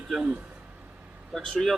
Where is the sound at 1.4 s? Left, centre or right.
Centre.